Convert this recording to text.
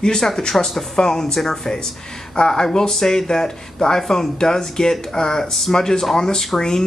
You just have to trust the phone's interface. I will say that the iPhone does get smudges on the screen.